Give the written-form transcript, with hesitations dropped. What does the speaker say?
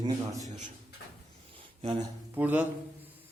Artıyor. Yani burada.